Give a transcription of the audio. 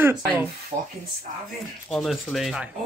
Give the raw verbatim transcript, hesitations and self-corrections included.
I'm fucking starving. Honestly.